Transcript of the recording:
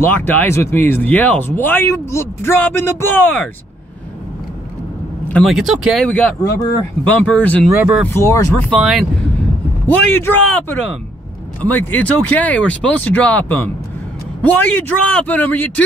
Locked eyes with me, he yells, "Why are you dropping the bars?" I'm like, it's okay, we got rubber bumpers and rubber floors, we're fine. Why are you dropping them? I'm like, it's okay, we're supposed to drop them. Why are you dropping them? Are you too